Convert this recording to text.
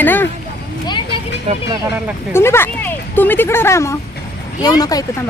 ना. तुम्ही तिकडे राहा मग, येऊ नका इथं, थांबा.